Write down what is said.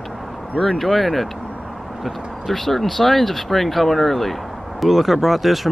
We're enjoying it. But there's certain signs of spring coming early. Ulika brought this from